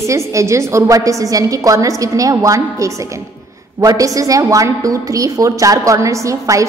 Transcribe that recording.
Edges और vertices, यानी कि कॉर्नर्स कितने हैं, 1, एक सेकेंड, वर्टिसेस हैं 1 2 3 4, 4 कॉर्नर्स हैं, 5।